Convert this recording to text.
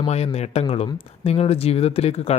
നേട്ടങ്ങളും നിങ്ങളുടെ ജീവിതത്തിലേക്ക്.